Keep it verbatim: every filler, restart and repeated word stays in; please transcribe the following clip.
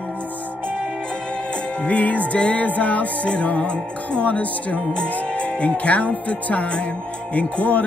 These days I'll sit on cornerstones and count the time in quarter.